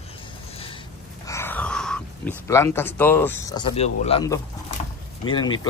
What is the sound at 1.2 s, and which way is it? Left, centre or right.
Speech, centre.